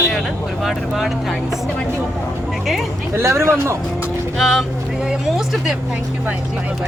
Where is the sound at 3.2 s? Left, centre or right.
Right.